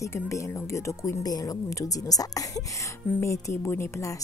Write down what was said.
Ke m benyen long yo, donk wi m benyen long, m tou di nou sa. M mete bone plas.